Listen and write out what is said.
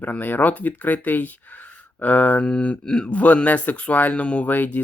Рот відкритий в несексуальному виді.